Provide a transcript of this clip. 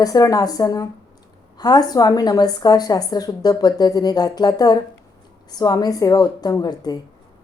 प्रसरणासन. हा स्वामी नमस्कार शास्त्रशुद्ध पद्धतीने घातला तर स्वामी सेवा उत्तम घडते.